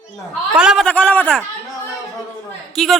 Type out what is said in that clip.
কলা পাতা, কলা পাতা। কি করে?